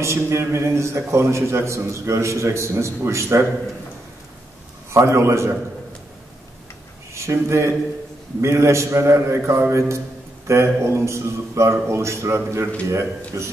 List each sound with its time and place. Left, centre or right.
0.0 s a man's voice: right
4.9 s a man's voice: right
7.2 s a man's voice: right